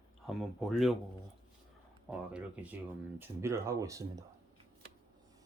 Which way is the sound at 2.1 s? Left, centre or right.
Centre.